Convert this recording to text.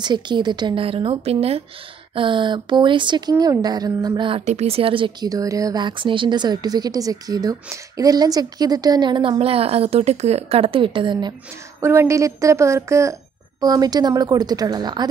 Check ചെയ്തിട്ടുണ്ടായിരുന്നു. പിന്നെ police checking ഉണ്ടായിരുന്നു. നമ്മുടെ RT-PCR check ചെയ്തു, ഒരു വാക്സിനേഷന്റെ സർട്ടിഫിക്കറ്റ് ചെക്ക് ചെയ്തു. ഇതെല്ലാം ചെക്ക് ചെയ്തിട്ട് തന്നെയാണ് നമ്മളെ അകത്തോട്ട് കടത്തി വിട്ടത് തന്നെ. ഒരു വണ്ടിയിൽ ഇത്ര പേർക്ക് പെർമിറ്റ് നമ്മൾ കൊടുത്തിട്ടുള്ളല്ലോ. അത്.